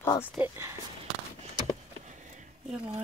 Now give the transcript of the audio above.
Paused it. You're lying.